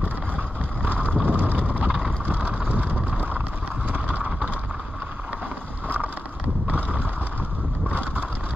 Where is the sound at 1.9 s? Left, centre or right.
Right.